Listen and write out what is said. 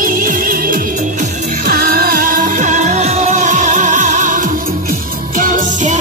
啊。